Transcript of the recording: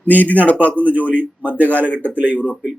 നീതി നടപ്പാക്കുന്ന ജോലി മധ്യകാലഘട്ടത്തിലെ യൂറോപ്പിൽ.